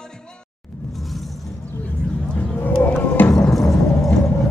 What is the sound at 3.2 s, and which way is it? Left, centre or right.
Music, left.